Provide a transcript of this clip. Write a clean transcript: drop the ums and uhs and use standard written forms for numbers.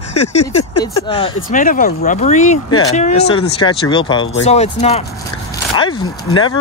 It's made of a rubbery material. Yeah, so it doesn't scratch your wheel probably. So it's not. I've never